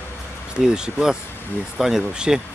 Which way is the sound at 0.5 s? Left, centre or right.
Centre.